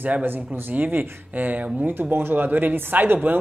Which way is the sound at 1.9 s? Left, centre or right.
Right.